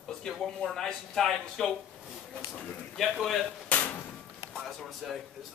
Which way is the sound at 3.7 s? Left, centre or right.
Left.